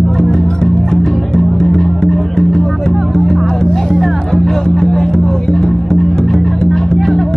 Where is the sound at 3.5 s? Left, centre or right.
Centre.